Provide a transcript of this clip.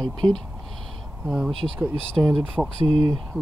PID. It's just got your standard Foxeer